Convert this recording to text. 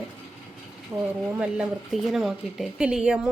റൂമെല്ലാം വൃത്തിഹീനമാക്കിയിട്ടേ. ലിയമ്മ.